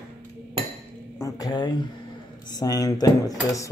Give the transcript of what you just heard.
Okay, same thing with this